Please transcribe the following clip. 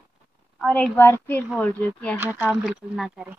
और एक बार फिर बोल रही हूँ कि ऐसा काम बिल्कुल ना करें।